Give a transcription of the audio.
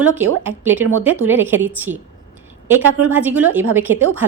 গুলোকেও এক প্লেটের মধ্যে তুলে রেখে দিচ্ছি। এই কাঁকরোল ভাজিগুলো এভাবে খেতেও ভালো।